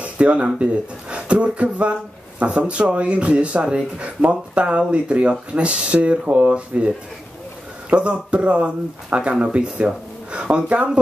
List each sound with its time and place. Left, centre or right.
0.0 s a sound: right
1.1 s speech: right
7.9 s speech: right